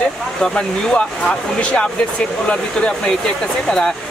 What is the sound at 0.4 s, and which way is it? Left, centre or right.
Speech, centre.